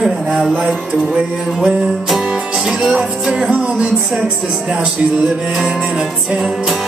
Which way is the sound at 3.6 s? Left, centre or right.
Right.